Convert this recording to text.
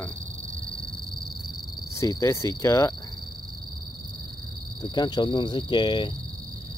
Xim teb xim chaw. Tus kaab tsaus ntuj xwb ces.